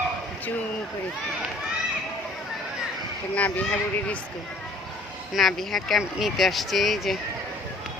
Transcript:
Zoom করে একটু। নাবিহা বুড়ির স্কুল, নাবিহাকে নিতে আসছে এই যে।